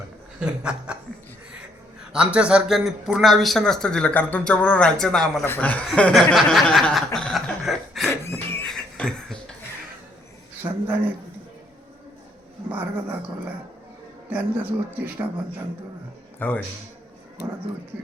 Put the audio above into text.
आमच्यासारख्यांनी पूर्ण आयुष्य नसतं दिलं, कारण तुमच्याबरोबर राहायचं ना आम्हाला पण. संतांनी मार्ग दाखवला, त्यांचाच उत्कृष्ट आपण सांगतो ना. होय. कोणाचं उत्कृष्ट.